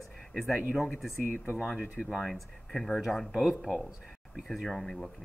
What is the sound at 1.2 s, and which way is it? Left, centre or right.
Speech, left.